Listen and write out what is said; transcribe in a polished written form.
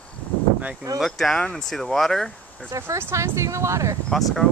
Now you can look down and see the water. It's our first time seeing the water. Pascagoula